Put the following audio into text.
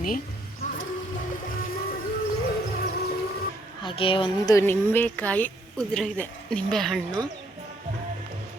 ಹಾಗೆ ಒಂದು ನಿಂಬೆಕಾಯಿ ಉದುರಿದೆ, ನಿಂಬೆಹಣ್ಣು.